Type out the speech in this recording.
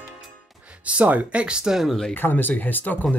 So externally, Kalamazoo headstock on